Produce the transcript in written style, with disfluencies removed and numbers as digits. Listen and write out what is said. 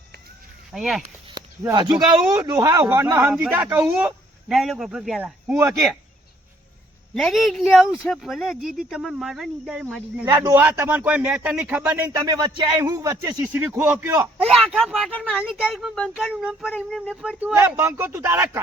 અહીંયા. હજુ કહું ડોહા, હોનમાં સમજી જા કહું. ડાયલોગ ઉપર પેલા. હું હકે? લડી જ લેવું છે, ભલે જીદી તમે મારવાની દાડે મારી જ નાખજો. લે ડોહા, તમને કોઈ મેટર ની ખબર નહીં, તમે વચ્ચે આવી હું વચ્ચે શીશરી ખો કયો. અરે, આખા પાટણમાં હાલની તારીખમાં બંકાનું નામ પડે, એમને એમ ન પડતું હોય. લે બંકો, તું તારા.